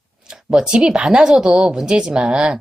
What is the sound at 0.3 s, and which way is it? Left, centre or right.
A woman's voice, centre.